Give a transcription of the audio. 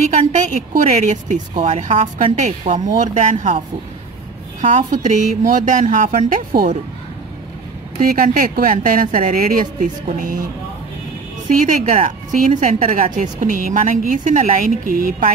3 కంటే ఎక్కువ రేడియస్ తీసుకోవాలి, హాఫ్ కంటే ఎక్కువ, more than half, half 3, more than half అంటే 4. 3 కంటే ఎక్కువ ఎంతైనా సరే రేడియస్ తీసుకుని సి దగ్గర సిని సెంటర్గా చేసుకుని మనం గీసిన లైన్కి పై